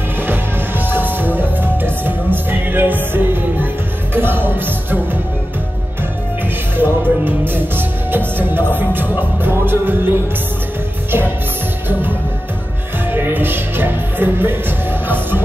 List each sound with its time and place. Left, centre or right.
0.3 s music: right
6.8 s music: right
13.1 s music: right